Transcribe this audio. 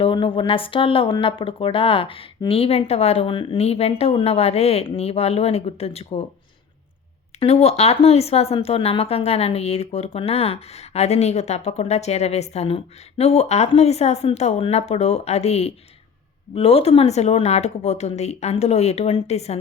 నువ్వు నష్టాల్లో ఉన్నప్పుడు కూడా నీ వెంట ఉన్నవారే నీ వాళ్ళు అని గుర్తుంచుకో. నువ్వు ఆత్మవిశ్వాసంతో నమ్మకంగా నన్ను ఏది కోరుకున్నా అది నీకు తప్పకుండా చేరవేస్తాను. నువ్వు ఆత్మవిశ్వాసంతో ఉన్నప్పుడు అది లోతు మనసులో నాటుకుపోతుంది. అందులో ఎటువంటి